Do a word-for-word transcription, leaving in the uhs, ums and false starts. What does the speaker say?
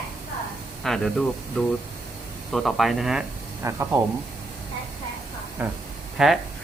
ค่ะ อ่าเดี๋ยวดูดูตัวต่อไปนะฮะ อ่าครับผม แพะแพะค่ะ อ่ะแพะ